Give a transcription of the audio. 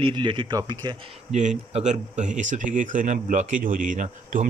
Related topic है। अगर oesophagus ना ब्लॉकेज हो जाए ना तो हम।